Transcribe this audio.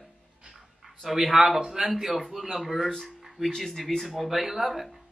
So we have a plenty of whole numbers which is divisible by 11.